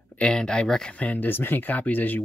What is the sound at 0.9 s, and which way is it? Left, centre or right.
Speech, left.